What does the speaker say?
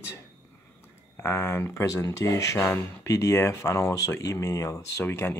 And presentation, PDF, and also email. So we can